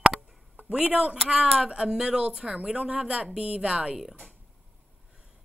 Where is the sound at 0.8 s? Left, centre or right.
Right.